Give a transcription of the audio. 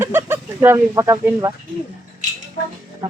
Grabe pakapin ba?